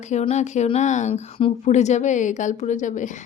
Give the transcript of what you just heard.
খেও না খেও না, মুখ পুড়ে যাবে, গাল পুড়ে যাবে।